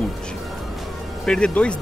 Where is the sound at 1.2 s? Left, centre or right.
Centre.